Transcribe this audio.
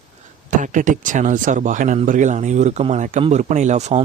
Tractor Tech channel சார்பாக நண்பர்கள் அனைவருக்கும் வணக்கம். விற்பனையில் ஃபார்ம்.